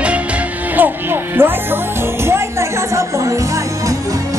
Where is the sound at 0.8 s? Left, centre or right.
Right.